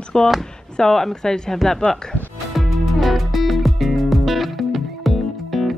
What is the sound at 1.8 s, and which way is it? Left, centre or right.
Speech, left.